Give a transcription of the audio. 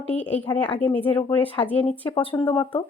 এইখানে আগে মেঝের উপরে সাজিয়ে নিচ্ছে পছন্দ মতো।